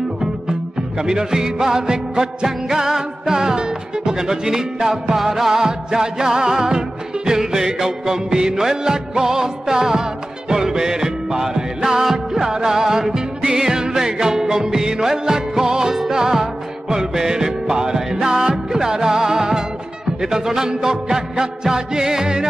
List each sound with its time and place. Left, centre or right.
0.2 s music: centre